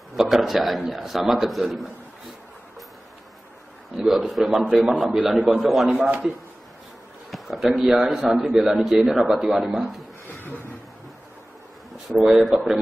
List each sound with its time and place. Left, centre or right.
0.1 s a man's voice: centre
3.9 s a man's voice: centre
7.2 s a man's voice: centre
10.2 s a sound: left
12.1 s a man's voice: centre